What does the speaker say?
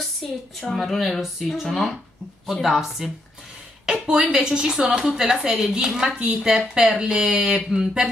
Rossiccio. Marrone rossiccio, no? Può darsi. E poi invece ci sono tutta la serie di matite per gli